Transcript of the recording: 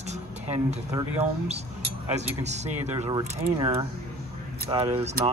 10 to 30 ohms. As you can see, there's a retainer that is not